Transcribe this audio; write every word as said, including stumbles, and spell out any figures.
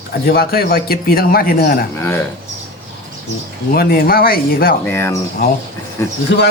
อันที่ว่าเคยว่าเจ็ดปีทั้งมาที่เนื้อน่ะ เออ งวดนี้มาไว้อีกแล้ว แมน เอาคือว่า